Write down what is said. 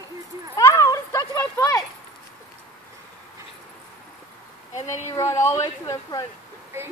Oh, it stuck to my foot! And then you run all the way to the front.